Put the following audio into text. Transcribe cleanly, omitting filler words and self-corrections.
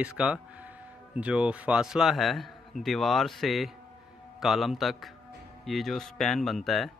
इसका जो फासला है दीवार से कॉलम तक, ये जो स्पैन बनता है।